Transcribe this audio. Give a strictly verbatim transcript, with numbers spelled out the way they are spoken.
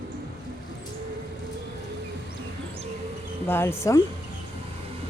Balsam.